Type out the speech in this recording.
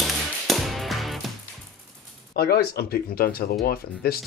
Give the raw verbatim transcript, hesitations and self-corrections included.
Hi guys, I'm Pete from Don't Tell the Wife, and this